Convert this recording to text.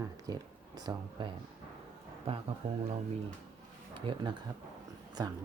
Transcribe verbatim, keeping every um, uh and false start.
เจ็ดสองแปด ปลากระพงเรามี เยอะนะครับ สั่ง